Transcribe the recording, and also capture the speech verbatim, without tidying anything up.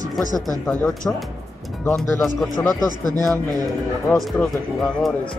Si fue setenta y ocho, donde las corcholatas tenían eh, rostros de jugadores.